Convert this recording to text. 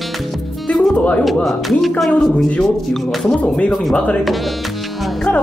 ってことは、要は民間用と軍事用っていうものがそもそも明確に分かれていた。から。